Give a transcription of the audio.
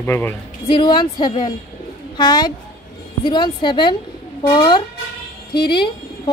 একবার বলেন। 017501743।